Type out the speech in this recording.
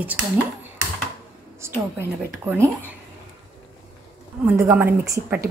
ఇచ్చుకొని స్టవ్ పైన పెట్టుకొని ముందుగా మనం మిక్సీకి పట్టి.